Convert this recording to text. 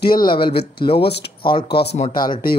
HDL level with lowest all-cause mortality.